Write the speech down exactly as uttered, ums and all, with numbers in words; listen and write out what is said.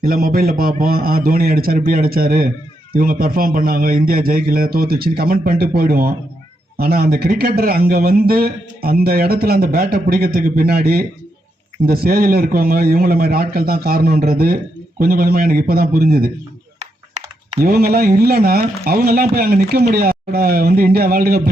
இல்லை மொபைலில் பார்ப்போம். ஆ, தோனி அடிச்சார், இப்படி அடிச்சாரு, இவங்க பெர்ஃபார்ம் பண்ணாங்க, இந்தியா ஜெயிக்கல, தோத்துச்சுன்னு கமெண்ட் பண்ணிட்டு போயிடுவோம். ஆனால் அந்த கிரிக்கெட்டர் அங்கே வந்து அந்த இடத்துல அந்த பேட்டை பிடிக்கிறதுக்கு பின்னாடி இந்த ஸ்டேஜில் இருக்கவங்க, இவங்கள மாதிரி ஆட்கள் தான் காரணன்றது கொஞ்சம் கொஞ்சமாக எனக்கு இப்போ தான் புரிஞ்சுது. இவங்கெல்லாம் இல்லைன்னா அவங்கெல்லாம் போய் அங்கே நிற்க முடியாத. வந்து India world cup.